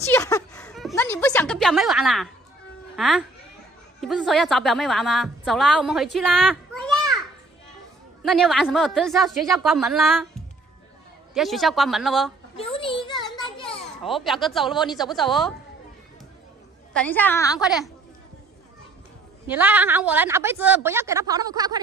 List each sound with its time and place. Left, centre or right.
0.1 s a sound: centre
3.0 s a woman's voice: centre
8.2 s speech: centre
11.3 s speech: centre
12.5 s children playing: centre
14.0 s speech: centre
16.9 s a woman's voice: centre
17.6 s speech: centre
19.4 s a woman's voice: centre